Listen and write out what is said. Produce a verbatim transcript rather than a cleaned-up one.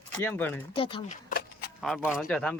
કેમ ભણે? ચોથામાં. હા, ભણો ચોથામાં.